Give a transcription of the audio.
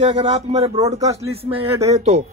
अगर आप हमारे ब्रॉडकास्ट लिस्ट में ऐड है तो।